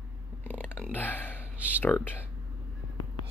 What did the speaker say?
And start.